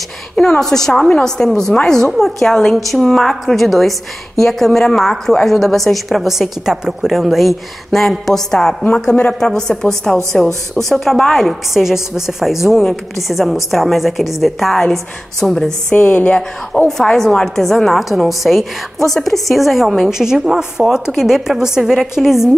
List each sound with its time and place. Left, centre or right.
0.4 s a woman's voice: centre
16.8 s a woman's voice: centre